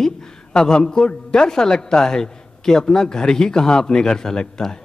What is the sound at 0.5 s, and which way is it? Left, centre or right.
A man's voice, left.